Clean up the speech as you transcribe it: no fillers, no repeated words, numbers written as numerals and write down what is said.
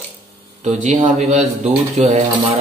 तो जी हाँ व्यूअर्स, दूध जो है हमारा।